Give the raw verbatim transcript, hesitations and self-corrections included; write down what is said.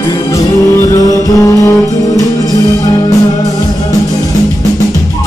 রব দুজনা।